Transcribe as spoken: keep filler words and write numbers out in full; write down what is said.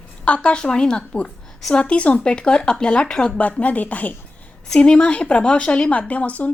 आकाशवाणी नागपूर. स्वाती सोनपेठकर आपल्याला ठळक बातम्या देत आहे. सिनेमा हे प्रभावशाली माध्यम असून.